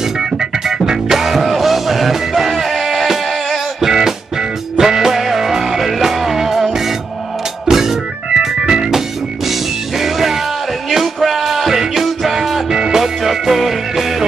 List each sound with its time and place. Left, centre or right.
0.2 s music: centre
3.8 s music: centre
13.0 s music: centre